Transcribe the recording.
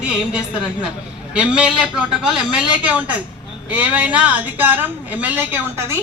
ఏం చేస్తారు అంటున్నారు. ఎమ్మెల్యే ప్రోటోకాల్ ఎమ్మెల్యేకే ఉంటుంది, ఏవైనా అధికారం ఎమ్మెల్యేకే ఉంటుంది.